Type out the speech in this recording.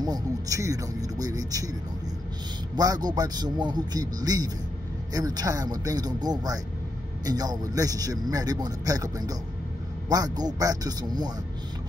Who cheated on you the way they cheated on you? Why go back to someone who keep leaving every time when things don't go right in y'all relationship, marriage, they want to pack up and go? Why go back to someone